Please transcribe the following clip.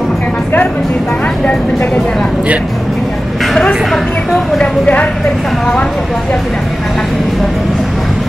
Memakai masker, mencuci tangan, dan menjaga jarak. Ya. Terus seperti itu, mudah-mudahan kita bisa melawan situasi yang tidak menyenangkan ini buat kita semua.